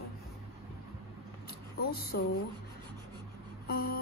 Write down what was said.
Also,